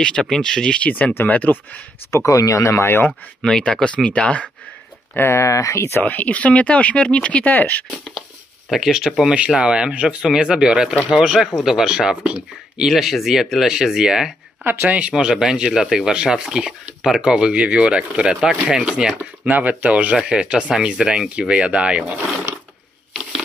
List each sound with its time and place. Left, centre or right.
0.2 s speech: centre; by 1.8 s left
2.0 s speech: left
3.1 s speech: centre
5.1 s speech: left
6.0 s speech: left
8.6 s speech: centre
14.6 s speech: right
14.9 s speech: right
19.4 s speech: right